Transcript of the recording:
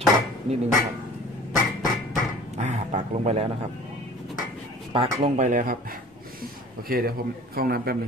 ช็อตนิดนึงนะครับ ปักลงไปแล้วนะครับ ปักลงไปแล้วครับ โอเค เดี๋ยวผมเข้าห้องน้ำแป๊บนึง